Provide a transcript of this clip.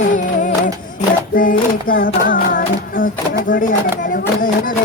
ലബ്ബൈക പാടുന്നു. ചിറകൊടി അടങ്ങലും.